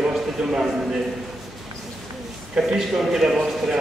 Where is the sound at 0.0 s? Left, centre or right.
Centre.